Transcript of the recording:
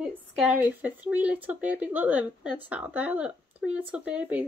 It's scary for three little babies. Look, they're sat there, look. Three little babies.